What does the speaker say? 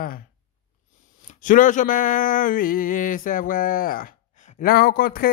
Sur le chemin, oui, c'est vrai, il a rencontré.